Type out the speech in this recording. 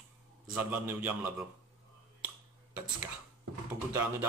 Za 2 dny udělám level. Pecka. Pokud já nedám.